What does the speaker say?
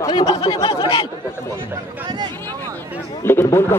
लेकिन बॉल का।